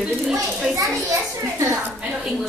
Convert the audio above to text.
Wait, is that a yes or a no?